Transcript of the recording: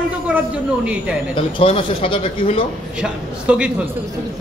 করার জন্য উনি এটা এনেছেন। তাহলে 6 মাসের সাজাটা কি হলো? স্থগিত হলো।